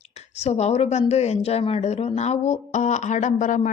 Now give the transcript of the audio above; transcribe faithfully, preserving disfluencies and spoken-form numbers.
So ಅವರು ಬಂದು enjoy ಮಾಡಿದ್ರು. ನಾವು ಆಡಂಬರ.